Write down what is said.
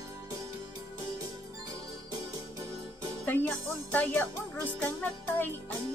Tayaon, tayaon, rus kang natay.